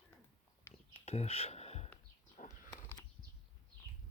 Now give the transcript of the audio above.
Теж.